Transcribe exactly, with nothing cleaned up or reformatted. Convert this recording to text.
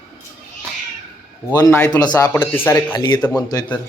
कोण नाही तुला सापडत, ते सारे खाली येतं म्हणतोय तर.